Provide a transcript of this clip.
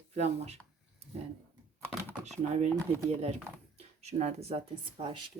Falan var. Yani şunlar benim hediyelerim. Şunlar da zaten siparişli.